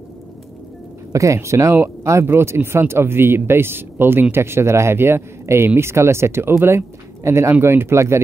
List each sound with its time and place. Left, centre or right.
1.1 s speech: right